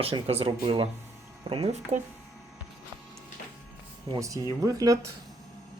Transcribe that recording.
Машинка зробила промивку. Ось її вигляд.